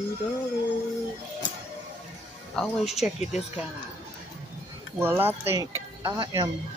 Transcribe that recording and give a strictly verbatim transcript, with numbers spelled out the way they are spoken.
Two dollars. Always check your discount out. Well, I think I am.